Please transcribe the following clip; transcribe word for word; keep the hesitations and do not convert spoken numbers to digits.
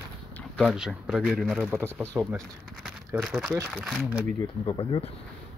Также проверю на работоспособность эр пэ пэшку. Ну, на видео это не попадет.